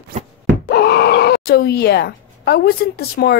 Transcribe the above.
So yeah, I wasn't the smartest.